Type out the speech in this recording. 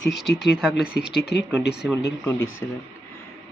63 থাকলে 63, 27 লিখলে 27।